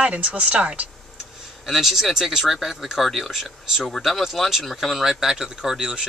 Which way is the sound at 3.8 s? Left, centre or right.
Centre.